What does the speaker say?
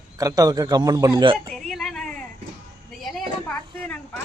கரெக்டாக இருக்க கமெண்ட் பண்ணுங்க. தெரியல, நான் இந்த இலையெல்லாம் பார்த்து நாங்கள்.